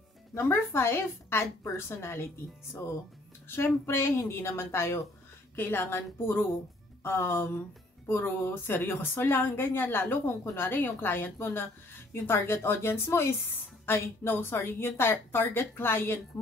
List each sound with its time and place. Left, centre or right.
0.3 s speech: left